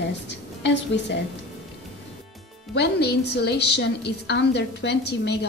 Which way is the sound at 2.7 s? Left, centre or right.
Left.